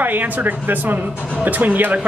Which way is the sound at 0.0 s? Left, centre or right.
Right.